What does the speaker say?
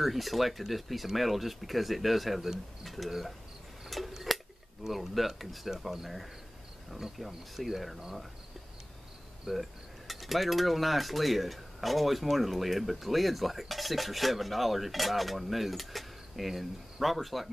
He selected this piece of metal just because it does have the little duck and stuff on there. I don't know if y'all can see that or not, but made a real nice lid. I've always wanted a lid, but the lid's like $6 or $7 if you buy one new. And Robert's like